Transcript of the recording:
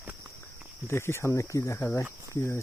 দেখি সামনে কি দেখা যায়, কি রয়েছে।